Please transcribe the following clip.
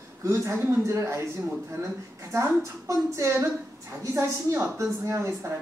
그 자기 문제를 알지 못하는 가장 첫 번째는 자기 자신이 어떤 성향의 사람이.